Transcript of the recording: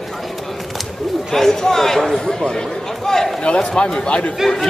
Ooh, try to burn his whip on him. No, that's my move. I do it.